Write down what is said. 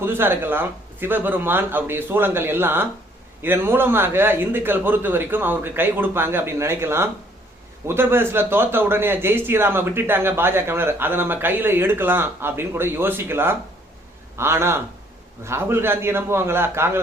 புதுசா இருக்கலாம். சிவபெருமான் அவருடைய சூலங்கள் எல்லாம் இதன் மூலமாக இந்துக்கள் பொறுத்த வரைக்கும் அவருக்கு கை கொடுப்பாங்க அப்படின்னு நினைக்கலாம். உத்தரப்பிரதேசல தோத்த உடனே ஜெய் ஸ்ரீராம விட்டுட்டாங்க பாஜகவினர், அதை நம்ம கையில எடுக்கலாம் அப்படின்னு கூட யோசிக்கலாம். ஆனா ராகுல் காந்தியை நம்புவாங்களா காங்கிரஸ்?